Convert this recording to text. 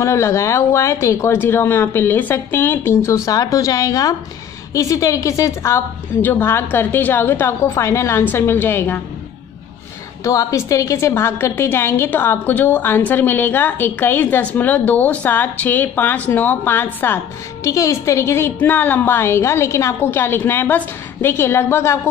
लगाया हुआ है तो एक और जीरो हम यहाँ पे ले सकते हैं, 360 हो जाएगा। इसी तरीके से आप जो भाग करते जाओगे तो आपको फाइनल आंसर मिल जाएगा। तो आप इस तरीके से भाग करते जाएंगे तो आपको जो आंसर मिलेगा 21.2765957, ठीक है। इस तरीके से इतना लंबा आएगा, लेकिन आपको क्या लिखना है बस देखिए लगभग आपको।